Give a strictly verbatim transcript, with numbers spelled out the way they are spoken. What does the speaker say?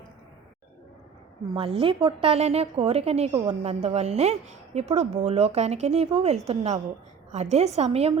మళ్ళీ పుట్టాలనే కోరిక నీకు ఉన్నందువల్లనే ఇప్పుడు భూలోకానికి నీవు వెళ్తున్నావు. అదే సమయం.